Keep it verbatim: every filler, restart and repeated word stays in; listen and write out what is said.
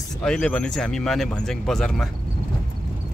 अहिले भने चाहिँ हामी माने भन्ज्याङ बजारमा।